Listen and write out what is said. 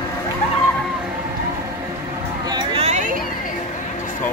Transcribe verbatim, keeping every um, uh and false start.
You all right? Just hold.